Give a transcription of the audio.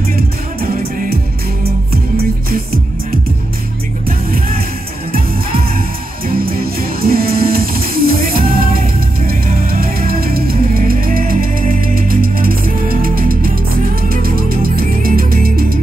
Đòi về cuộc vui trước sông mà mình còn tăng hai, đừng về trước nhà. Người ơi, đừng về đây. Làm sao để một khi.